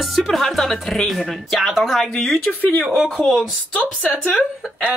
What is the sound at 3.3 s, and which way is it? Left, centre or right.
Speech, left.